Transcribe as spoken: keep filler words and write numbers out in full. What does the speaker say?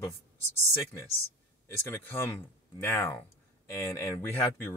Of sickness. It's gonna come now. And, and we have to be